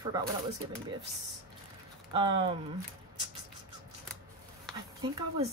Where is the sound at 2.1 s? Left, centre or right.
Centre.